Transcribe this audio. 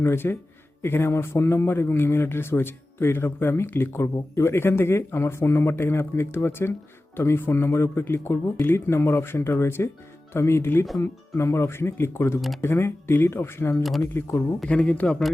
রয়েছে, এখানে আমার ফোন নাম্বার এবং ইমেল অ্যাড্রেস রয়েছে। তো এটার উপরে আমি ক্লিক করব। এবার এখান থেকে আমার ফোন নাম্বারটা এখানে আপনি দেখতে পাচ্ছেন। তো আমি ফোন নাম্বারের উপরে ক্লিক করব। ডিলিট নাম্বার অপশানটা রয়েছে, তো আমি ডিলিট নাম্বার অপশানে ক্লিক করে দেবো। এখানে ডিলিট অপশানে আমি যখনই ক্লিক করব, এখানে কিন্তু আপনার